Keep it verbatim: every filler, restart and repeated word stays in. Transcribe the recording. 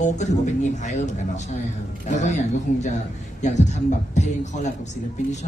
ก็ถือว่าเป็น aim higher เหมือนกันเนาะ ใช่ครับ แล้วก็อย่างก็คงจะอยากจะทำแบบเพลง collab กับศิลปินที่ชอบ